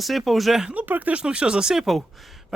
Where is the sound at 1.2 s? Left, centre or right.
Centre.